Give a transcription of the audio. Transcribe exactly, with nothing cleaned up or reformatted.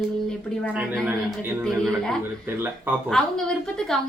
எப்படி வராங்க எங்களுக்கு என்னென்ன என்னென்ன தெரியல. நடக்குங்கிறது தெரியல, பார்ப்போம். அவங்க விருப்பத்துக்கு அவங்க.